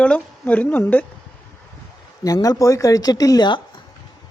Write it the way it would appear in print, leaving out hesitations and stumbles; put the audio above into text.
വരുന്നുണ്ട്. ഞങ്ങൾ പോയി കഴിച്ചിട്ടില്ല.